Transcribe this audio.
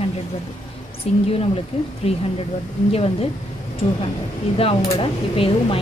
100 வருது. ஸோ இங்கேயும் நம்மளுக்கு 300 வருது. இங்கே வந்து 200. இதுதான் அவங்களோட. இப்போ எதுவும்.